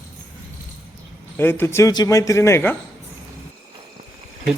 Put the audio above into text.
ए, तू चिवची मैत्रीण आहे का? हे?